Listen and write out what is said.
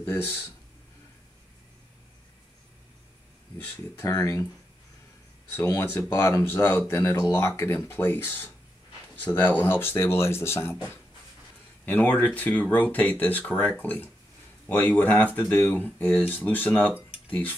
This, you see it turning. So once it bottoms out, then it'll lock it in place. So that will help stabilize the sample. In order to rotate this correctly, what you would have to do is loosen up these